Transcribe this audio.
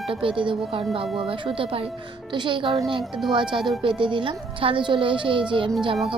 পেতে দেবো, কারণ বাবু আবার শুতে পারে। তো সেই কারণে একটা ধোয়া চাদর পেতে দিলাম। ছাদে চলে এসে এই যে আমি জামা।